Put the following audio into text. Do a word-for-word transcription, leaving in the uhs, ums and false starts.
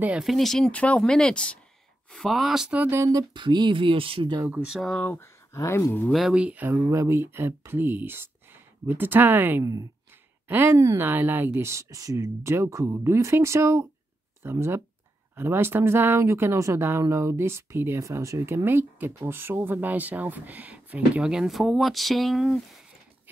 There, finish in twelve minutes. Faster than the previous Sudoku. So I'm very, very uh, pleased with the time. And I like this Sudoku. Do you think so? Thumbs up. Otherwise, thumbs down. You can also download this P D F file so you can make it or solve it by yourself. Thank you again for watching.